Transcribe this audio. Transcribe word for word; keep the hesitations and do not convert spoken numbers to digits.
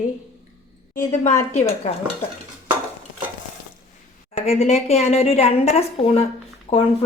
ഇത് മാറ്റി വെക്കാം നമുക്ക്. ഇതിലേക്ക് ഞാനൊരു രണ്ടര സ്പൂണ് കോൺഫ്ലോർ.